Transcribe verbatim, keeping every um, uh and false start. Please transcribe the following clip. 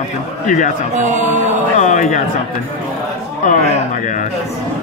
You got something. Oh, you got something. Oh my gosh.